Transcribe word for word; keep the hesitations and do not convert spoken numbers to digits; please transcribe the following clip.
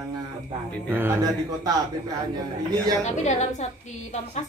Hmm. Ada di kota P P H-nya. Ini yang Tapi dalam saat di Pamekasan.